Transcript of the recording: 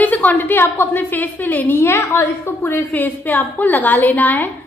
इसी क्वांटिटी आपको अपने फेस पे लेनी है और इसको पूरे फेस पे आपको लगा लेना है।